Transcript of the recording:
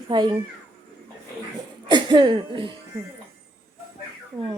Satisfying.